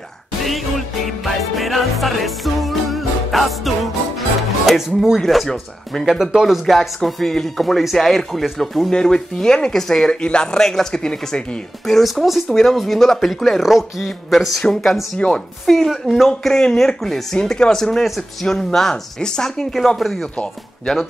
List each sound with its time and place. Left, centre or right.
0.4 s music: centre
5.2 s speech: centre
6.0 s speech: centre
8.9 s speech: centre
11.8 s speech: centre
14.6 s speech: centre
15.1 s a woman's voice: left
15.6 s speech: centre
15.9 s speech: centre
16.3 s speech: centre
20.3 s speech: centre